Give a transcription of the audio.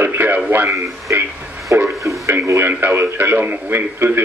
Arkia 1842, Ben Gurion Tower, שלום, wind 20.